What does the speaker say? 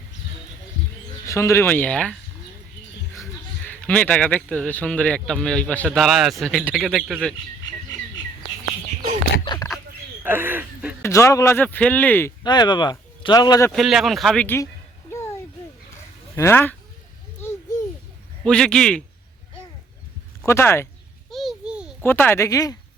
সুন্দরী মাইয়া, মেয়েটাকে দেখতেছে, সুন্দরী একটা মেয়ে ওই পাশে দাঁড়ায় আছে, এটাকে দেখতেছে। জলগুলা যে ফেললি, এই বাবা, জলগুলা যে ফেললি, এখন খাবি কি? হ্যাঁ, ওই যে কি, কোথায় কোথায় দেখি?